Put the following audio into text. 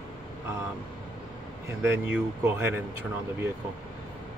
And then you go ahead and turn on the vehicle.